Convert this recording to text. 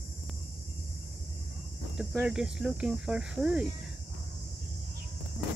The bird is looking for food.